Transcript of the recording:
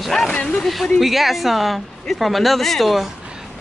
I've been looking for these We got some from another store.